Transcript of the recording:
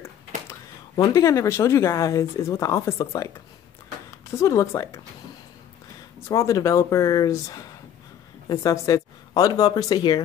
One thing I never showed you guys is what the office looks like. This is what it looks like. So all the developers and stuff sit. All the developers sit here.